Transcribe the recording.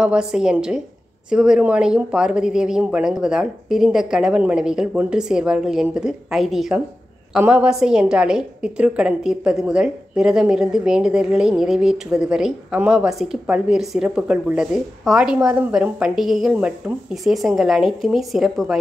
அமாவாசை அன்று சிவபெருமானையும் பார்வதி தேவியும் வணங்குவதால் பிரிந்த கணவன் மனைவிகள் ஒன்று சேர்வார்கள் என்பது ஐதீகம். அமாவாசை என்றாலே பித்ருக்கடன் தீர்ப்பது முதல் விரதமிருந்து வேண்டுதல்களை நிறைவேற்றுவது வரை அமாவாசைக்கு பல்வேறு சிறப்புகள் உள்ளது. ஆடி மாதம் வரும் பண்டிகைகள் மற்றும் விசேஷங்கள் அனைத்துமே சிறப்பு.